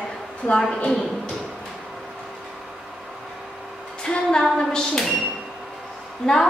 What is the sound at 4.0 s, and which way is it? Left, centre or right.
A woman's voice, centre.